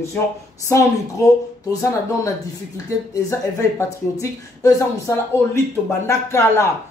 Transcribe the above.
Sans micro, toza na don na difficulté. Eza éveil patriotique oyo eza mosala oyo lit tobanda kala.